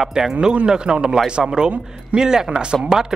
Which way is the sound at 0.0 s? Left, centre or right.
Centre.